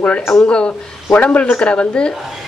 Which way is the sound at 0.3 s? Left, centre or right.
Left.